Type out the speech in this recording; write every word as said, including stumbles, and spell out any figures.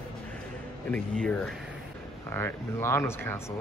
in a year. All right, Milano's castle.